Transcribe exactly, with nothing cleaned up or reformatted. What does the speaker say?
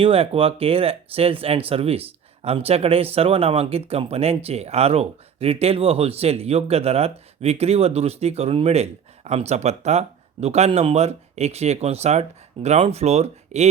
New Aqua Care Sales and Service. आमच्याकडे सर्व नामांकित कंपन्यांचे R O retail व होलसेल योग्य दरात विक्री व दुरुस्ती करून मिळेल. आमचा पत्ता: दुकान नंबर एकशे एकोणसाठ, ग्राउंड फ्लोअर, ए.